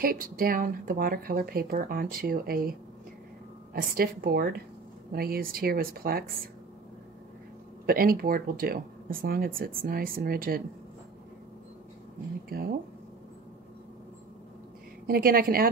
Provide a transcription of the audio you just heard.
Taped down the watercolor paper onto a stiff board. What I used here was Plex, but any board will do as long as it's nice and rigid. There we go. And again, I can add